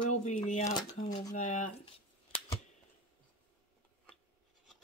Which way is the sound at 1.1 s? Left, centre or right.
Left.